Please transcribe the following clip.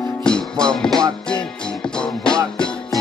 Keep on walking, keep on walking.